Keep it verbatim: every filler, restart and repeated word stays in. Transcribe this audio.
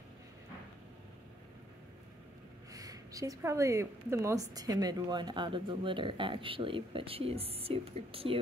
She's probably the most timid one out of the litter, actually, but she is super cute.